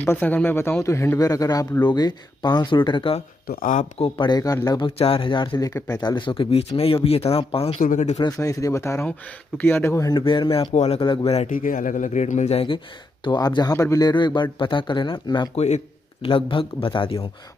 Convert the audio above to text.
Simple से अगर मैं बताऊँ तो हिंडवेयर अगर आप लोगे 500 लीटर का तो आपको पड़ेगा लगभग 4000 से लेकर 4500 के बीच में। ये अभी इतना 500 रुपये का डिफरेंस मैं इसलिए बता रहा हूँ क्योंकि यार देखो हिंडवेयर में आपको अलग अलग वैरायटी के अलग अलग रेट मिल जाएंगे। तो आप जहाँ पर भी ले रहे हो एक बार पता कर लेना, मैं आपको एक लगभग बता दिया हूँ।